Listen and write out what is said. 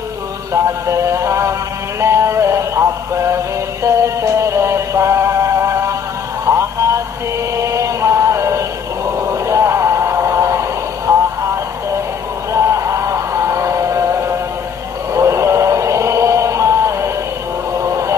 සදහම් නැව අප වෙත කරපා. අහසේ මල් පූජාවයි අහස පුරා මල්, පොළොවේ මල්.